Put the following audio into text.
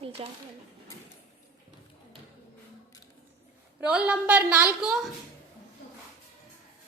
Roll number 4.